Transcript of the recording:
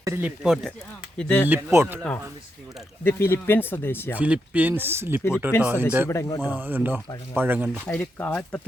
ഒരു ലിപ്പോട്ട്. ഇത് ലിപ്പോട്ട്. ഇത് ഫിലിപ്പീൻസ് സ്വദേശിയാണ്. ഫിലിപ്പീൻസ് ലിപ്പോട്ട് കേട്ടോ. അതിന്റെ ഇവിടെ ഇങ്ങോട്ട് ഉണ്ടോ പഴം കണ്ടോ? അതിൽ ഇപ്പം.